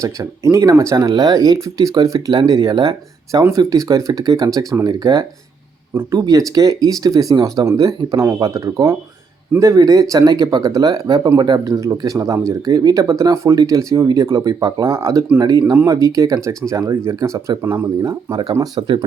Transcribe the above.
Construction. இன்றைக்கி நம்ம சேனலில் 850 square feet land ஏரியாவில் 750 ஸ்கொயர் ஃபீட்டுக்கு கன்ஸ்ட்ரக்ஷன் பண்ணியிருக்க ஒரு 2 BHK east facing house தான் வந்து இப்போ நம்ம பார்த்துட்ருக்கோம். இந்த வீடு சென்னைக்கு பக்கத்தில் வேப்பம்பட்டு அப்படின்ற லொக்கேஷனில் தான் அமைஞ்சிருக்கு. வீட்டை பற்றின ஃபுல் டீட்டெயில்ஸையும் வீடியோக்குள்ளே போய் பார்க்கலாம். அதுக்கு முன்னாடி நம்ம VK construction channel இது வரைக்கும் சப்ஸ்கிரைப் பண்ணாமல் இருந்தீங்கன்னா மறக்காமல் சப்ஸ்கிரைப்.